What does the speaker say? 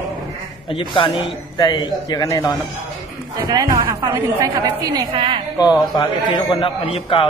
29นี้ได้เจอกันแน่นอนครับ เจอกันแน่นอนอ่ะฝากไปถึงแฟนคลับ FC หน่อยค่ะ ก็ฝาก FC ทุกคนนะวันที่29